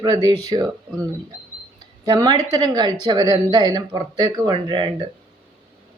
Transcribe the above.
പ്രതീക്ഷയോ ഒന്നുമില്ല. തെമ്മാടിത്തരം കളിച്ചവരെന്തായാലും പുറത്തേക്ക് കൊണ്ടുവരാണ്ട്.